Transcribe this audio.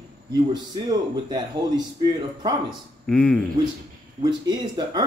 You were sealed with that Holy Spirit of promise, which is the